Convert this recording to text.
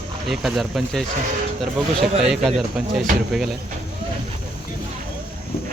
1085. तर बघू शकता, 1085 रुपये गेले.